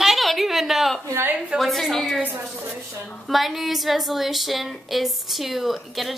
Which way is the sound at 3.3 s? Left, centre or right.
Centre.